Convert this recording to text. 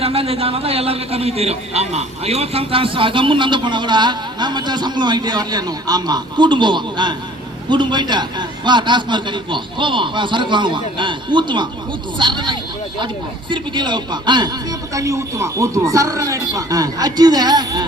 2ஆம் தேதி ஆனாதான் எல்லாருக்கும் கண்ணுக்கு தெரியும். ஆமா. ஐயோ, கம்முன்னு நந்த போனா கூட நான் மச்சான் சம்பளம் வாங்கிட்டே வரலையா. ஆமா. கூட்டும் போவான். கூட்டும் போயிட்டா வா டாஸ்மாக் கடைக்கு போ. போவோம். வா சரக்கு வாங்குவான். ஊத்துவான். சரக்கு அடிப்பான். அடிப்பான். திருப்பி கீழே வைப்பான். திருப்பி தண்ணி ஊத்துவான். ஊத்துவான். சர்றன்னு அடிப்பான். அடிச்சுத.